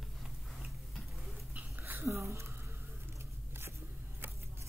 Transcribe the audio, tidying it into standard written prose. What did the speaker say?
So.